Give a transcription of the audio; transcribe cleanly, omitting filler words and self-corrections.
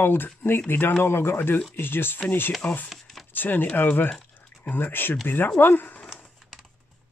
Neatly done. All I've got to do is just finish it off, turn it over, and that should be that one.